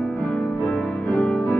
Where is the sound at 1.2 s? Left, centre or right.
Left.